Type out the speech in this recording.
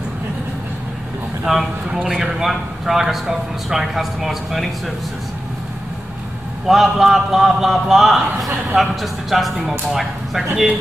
Good morning, everyone. Drago Scott from Australian Customised Cleaning Services. Blah, blah, blah, blah, blah. I'm just adjusting my mic. So can you